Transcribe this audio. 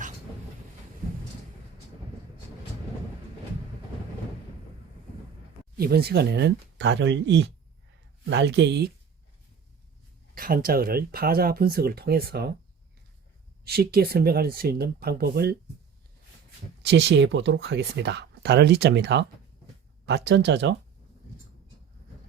이번 시간에는 달을 이, 날개 이 한자어를 파자 분석을 통해서 쉽게 설명할 수 있는 방법을 제시해 보도록 하겠습니다. 달을 이자입니다. 맞전자죠?